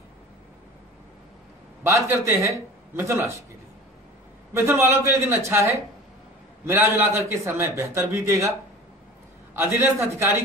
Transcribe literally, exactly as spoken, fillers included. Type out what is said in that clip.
बात करते हैं मिथुन राशि के लिए। मिथुन वालों के लिए दिन अच्छा है, मिला जुला करके समय बेहतर भी देगा। अधीनस्थ अधिकारी।